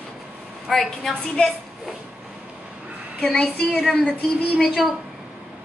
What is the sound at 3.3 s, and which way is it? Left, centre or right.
Speech, left.